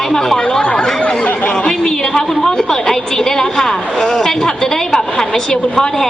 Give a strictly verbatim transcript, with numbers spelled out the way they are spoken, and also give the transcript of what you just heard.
มา follow ไม่มีนะคะ คุณพ่อเปิด ไอ จี ได้แล้วค่ะ แฟนคลับจะได้แบบหันมาเชียร์คุณพ่อแท